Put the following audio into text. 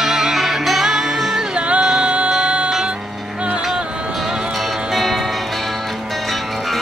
Alone.